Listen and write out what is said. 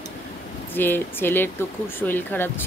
যে ছেলের তো খুব শরীর খারাপ।